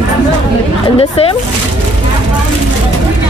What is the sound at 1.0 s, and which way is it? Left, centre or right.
Speech, centre.